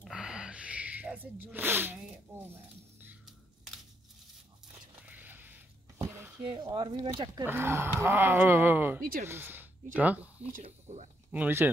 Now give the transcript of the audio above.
ऐसे जुड़े हुए हैं ये। ओ मैन, ये देखिए और भी मैं चेक कर रही हूँ। नीचे रख दो, नीचे रख दो, नीचे रख दो, कोई बात नहीं। नीचे।